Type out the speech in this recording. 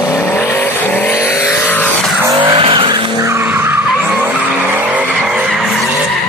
(no speech)